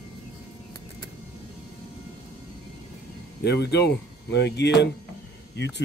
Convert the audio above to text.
There we go. Now again, YouTube.